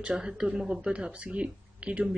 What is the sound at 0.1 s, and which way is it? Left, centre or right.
Speech, centre.